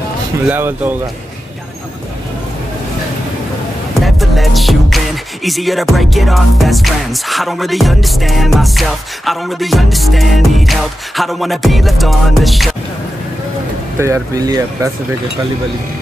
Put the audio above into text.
Level तो होगा। Never let you in. Easier to break it off best friends. I don't really understand myself. I don't really understand, need help. I don't wanna be left on the shelf. तो यार P लिया, पैसे दे के कली बली।